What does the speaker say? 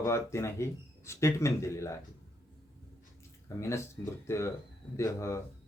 बाबा तिनं हे स्टेटमेंट दिलेलं आहे का मीनच मृतदेह.